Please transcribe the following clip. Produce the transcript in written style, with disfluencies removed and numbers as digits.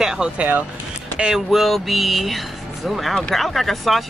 That hotel, and we'll be zoom out, girl. I look like a sausage.